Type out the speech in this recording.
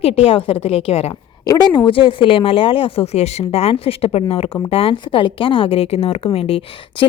കിട്ടിയ അവസരത്തിലേക്ക് വരാം. ഇവിടെ ന്യൂജേഴ്സിയിലെ മലയാളി അസോസിയേഷൻ ഡാൻസ് ഇഷ്ടപ്പെടുന്നവർക്കും ഡാൻസ് കളിക്കാൻ ആഗ്രഹിക്കുന്നവർക്കും വേണ്ടി ചില